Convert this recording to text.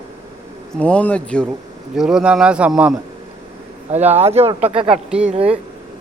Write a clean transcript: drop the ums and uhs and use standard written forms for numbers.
3 ജിറു. ജിറു എന്ന് പറഞ്ഞാൽ സമ്മാമ്. അതിൽ ആദ്യം ഒട്ടൊക്കെ കട്ട് ചെയ്ത്.